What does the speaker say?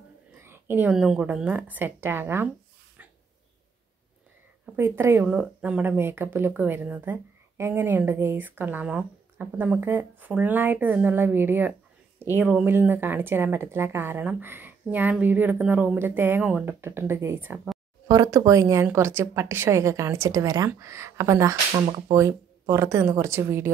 ഇനി ഒന്നും കൂടെ ഒന്ന് സെറ്റാകാം. അപ്പോൾ ഇത്രയേ ഉള്ളൂ നമ്മുടെ മേക്കപ്പ് ലുക്ക് വരുന്നത്. എങ്ങനെയുണ്ട് ഗെയ്സ്, കൊള്ളാമോ? അപ്പോൾ നമുക്ക് ഫുള്ളായിട്ട് നിന്നുള്ള വീഡിയോ ഈ റൂമിൽ നിന്ന് കാണിച്ചു തരാൻ പറ്റത്തില്ല, കാരണം ഞാൻ വീഡിയോ എടുക്കുന്ന റൂമിൽ തേങ്ങ കൊണ്ടിട്ടിട്ടുണ്ട് ഗെയ്സ്. അപ്പോൾ പുറത്ത് പോയി ഞാൻ കുറച്ച് പട്ടിഷോയൊക്കെ കാണിച്ചിട്ട് വരാം. അപ്പോൾ എന്താ, നമുക്ക് പോയി പുറത്ത് നിന്ന് കുറച്ച് വീഡിയോ.